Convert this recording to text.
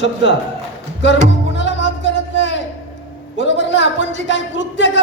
शब्द. कर्म कोणाला माफ करत नाही, बरोबर ना? आपण जी काही कृत्य.